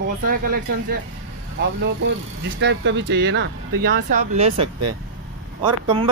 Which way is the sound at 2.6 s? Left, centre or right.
Right.